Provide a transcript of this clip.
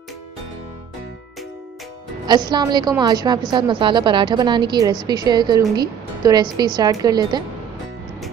अस्सलाम वालेकुम, आज मैं आपके साथ मसाला पराठा बनाने की रेसिपी शेयर करूंगी। तो रेसिपी स्टार्ट कर लेते हैं।